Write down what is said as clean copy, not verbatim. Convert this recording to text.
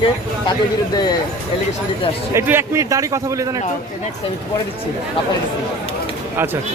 তাদের বিরুদ্ধে এলিগেশন দিতে আসছি। একটু 1 মিনিট দাঁড়িয়ে কথা বলে দেন একটু। নেক্সট টাইম পরে দিচ্ছি, আপনাকে দিচ্ছি। আচ্ছা।